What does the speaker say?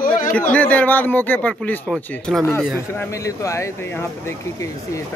कितने देर बाद मौके पर पुलिस पहुंची? सूचना मिली है। सूचना मिली तो आए थे यहाँ पे, देखी कि इसी।